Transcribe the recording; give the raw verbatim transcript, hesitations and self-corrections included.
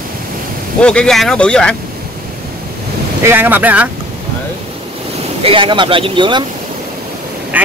Ô, cái gan nó bự với bạn. Cái gan cá mập đây hả? Cái gan cá mập là dinh dưỡng lắm.